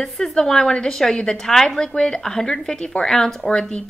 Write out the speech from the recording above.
This is the one I wanted to show you, the Tide Liquid 154 ounce or the